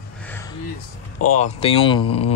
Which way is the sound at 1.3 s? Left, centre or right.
Centre.